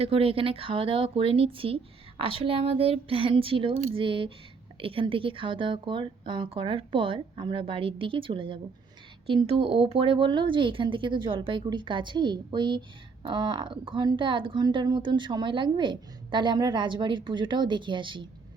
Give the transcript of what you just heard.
করে এখানে খাওয়া দাওয়া করে নিচ্ছি। আসলে আমাদের প্ল্যান ছিল যে এখান থেকে খাওয়া দাওয়া করার পর আমরা বাড়ির দিকে চলে যাব, কিন্তু ও পরে বললো যে এখান থেকে তো জলপাইগুড়ি কাছেই, ওই ঘন্টা আধ ঘন্টার মতন সময় লাগবে, তাহলে আমরা রাজবাড়ির পুজোটাও দেখে আসি।